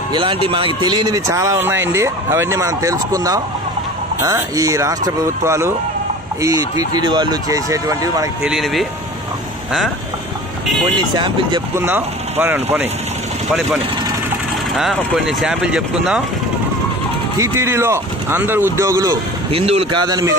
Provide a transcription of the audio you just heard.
ఇలాంటి మనకి తెలియనివి చాలా ఉన్నాయండి, అవన్నీ మనం తెలుసుకుందాం. ఈ రాష్ట్ర ప్రభుత్వాలు, ఈ టీటీడీ వాళ్ళు చేసేటువంటివి మనకి తెలియనివి. కొన్ని శాంపిల్ చెప్పుకుందాం. పోనీ పోనీ పోనీ పోనీ కొన్ని శాంపిల్ చెప్పుకుందాం. టీటీడీలో అందరు ఉద్యోగులు హిందువులు కాదని మీకు.